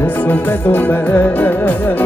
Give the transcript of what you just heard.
Sufletul meu.